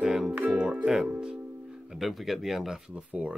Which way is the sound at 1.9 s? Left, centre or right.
Centre.